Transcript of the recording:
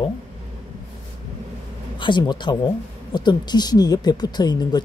하지 못하고 어떤 귀신이 옆에 붙어 있는 것.